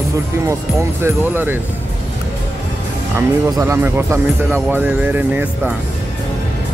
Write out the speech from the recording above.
Los últimos 11 dólares. Amigos, a lo mejor también se la voy a deber en esta.